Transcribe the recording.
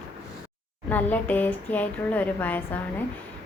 നല്ല ടേസ്റ്റി ആയിട്ടുള്ള ഒരു പായസമാണ്.